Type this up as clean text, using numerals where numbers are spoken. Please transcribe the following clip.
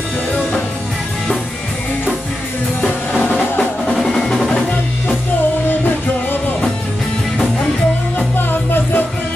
Children, don't you feel alright? And life is gonna be trouble. I'm gonna find myself.